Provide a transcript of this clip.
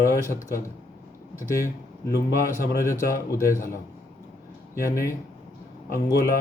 16व्या शतकात तिथे लुंबा साम्राज्याचा उदय झाला. याने अंगोला.